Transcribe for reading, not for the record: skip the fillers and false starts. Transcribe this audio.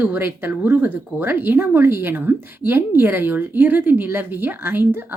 உரைத்தல் உருவது கூறல் இனமொழி எனும் என் இறையுள் இறுதி நிலவிய ஐந்து.